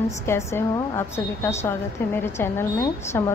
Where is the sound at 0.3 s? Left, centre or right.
Centre.